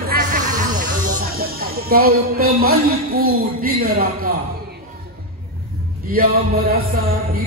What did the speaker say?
Kau temanku di neraka. Dia merasa.